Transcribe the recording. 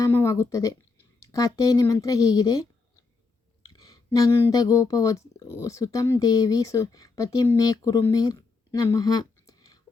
ಪರಿಣಾಮವಾಗುತ್ತದೆ. ಕಾತ್ಯಾಯಿನಿ ಮಂತ್ರ ಹೀಗಿದೆ. ನಂದಗೋಪ ಸುತಂ ದೇವಿ ಪತಿಂ ಮೇ ಕುರು ಮೇ ನಮಃ.